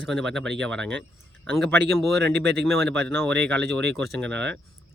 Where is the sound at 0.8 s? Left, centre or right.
Right.